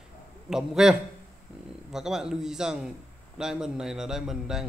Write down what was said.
Đóng gale. Và các bạn lưu ý rằng diamond này là diamond đang.